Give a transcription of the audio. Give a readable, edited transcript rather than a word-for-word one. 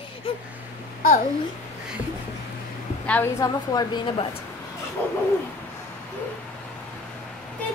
Oh. Now he's on the floor being a butt.